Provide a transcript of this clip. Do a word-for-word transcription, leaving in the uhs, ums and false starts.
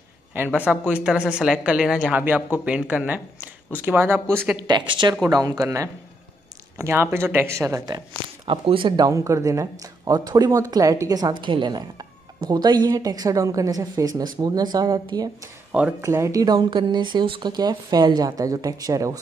And बस आपको इस तरह से सेलेक्ट कर लेना है जहाँ भी आपको पेंट करना है। उसके बाद आपको इसके टेक्सचर को डाउन करना है। यहाँ पे जो टेक्सचर रहता है आपको इसे डाउन कर देना है और थोड़ी बहुत क्लैरिटी के साथ खेल लेना है। होता ये है टेक्सचर डाउन करने से फेस में स्मूथनेस आ जाती है और क्लैरिटी डाउन करने से उसका क्या है, फैल जाता है जो टेक्सचर है।